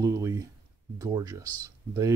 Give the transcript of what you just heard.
Absolutely gorgeous.